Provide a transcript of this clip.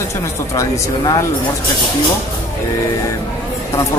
Hecho nuestro tradicional almuerzo ejecutivo, transformado.